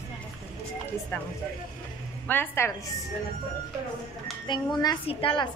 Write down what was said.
Aquí estamos ya. Buenas tardes. Tengo una cita a las